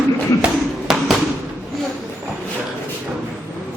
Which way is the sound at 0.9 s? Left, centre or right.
Centre.